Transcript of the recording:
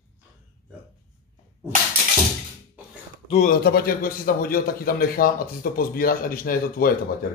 Tu tabatěrku, jak jsi tam hodil, tak ji tam nechám a ty si to pozbíráš a když ne, je to tvoje tabatěrka.